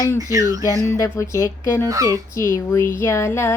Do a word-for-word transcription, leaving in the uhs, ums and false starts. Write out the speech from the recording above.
మంచి గంధపు చెక్కను తెచ్చి ఉయ్యాల.